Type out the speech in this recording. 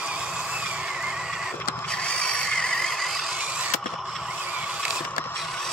(no speech)